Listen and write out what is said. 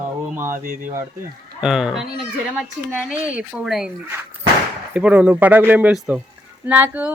ఓమా అది ఇది వాడితే. కానీ నాకు జ్వరం వచ్చిందని పోవుడైంది. ఇప్పుడు నువ్వు పటాకులు ఏం పేలుస్తావు? నాకు.